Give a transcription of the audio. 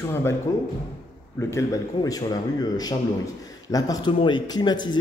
Sur un balcon, lequel balcon est sur la rue Charles-Laury. L'appartement est climatisé.